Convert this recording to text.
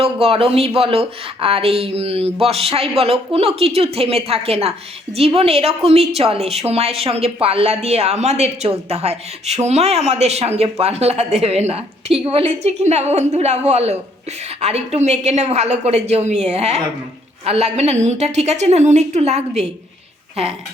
গরমই বলো আর এই বর্ষাই বলো, কোনো কিছু থেমে থাকে না। জীবন এরকমই চলে, সময়ের সঙ্গে পাল্লা দিয়ে আমাদের চলতে হয়, সময় আমাদের সঙ্গে পাল্লা দেবে না। ঠিক বলেছি কি না বন্ধুরা বলো? আর একটু মেখে নে ভালো করে জমিয়ে। হ্যাঁ, আর লাগবে না? নুনটা ঠিক আছে না? নুন একটু লাগবে। হ্যাঁ।